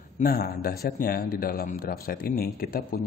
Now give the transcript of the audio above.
Nah, dahsyatnya di dalam DraftSight ini kita punya